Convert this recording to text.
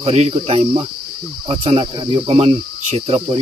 खरिदको टाइममा अचानक अब यो कमान क्षेत्र पर्यो।